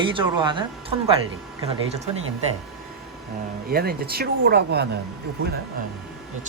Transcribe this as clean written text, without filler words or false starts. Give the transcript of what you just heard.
레이저로 하는 톤 관리. 그래서 레이저 토닝인데 얘는 이제 755라고 하는, 이거 보이나요?